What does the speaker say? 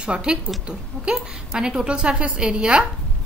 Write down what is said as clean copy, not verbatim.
সঠিক উত্তর। ওকে, মানে total surface area.